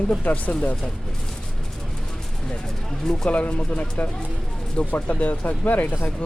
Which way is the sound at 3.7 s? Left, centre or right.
Left.